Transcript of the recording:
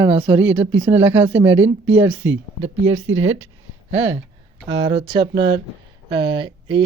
না সরি, এটার পিছনে লেখা আছে made in PRC, এটা পিআরসির হেড। হ্যাঁ, আর হচ্ছে আপনার এই।